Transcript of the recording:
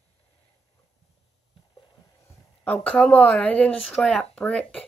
Oh, come on. I didn't destroy that brick.